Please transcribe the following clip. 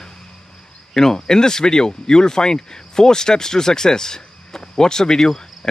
You know, in this video, you will find 4 steps to success. Watch the video.